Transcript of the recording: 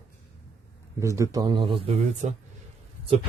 Більш детально роздивитися. Це.